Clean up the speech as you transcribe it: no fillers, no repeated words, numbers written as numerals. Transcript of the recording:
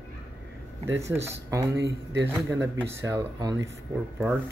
This is gonna be sell only 4 parts.